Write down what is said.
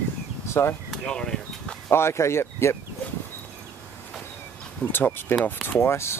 Sorry? The alternator. Oh, okay, yep. The top's been off twice.